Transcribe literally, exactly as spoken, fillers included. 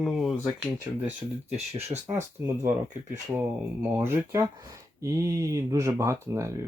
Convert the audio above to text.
Закінчив десь у дві тисячі шістнадцятому, два роки пішло мого життя і дуже багато нервів.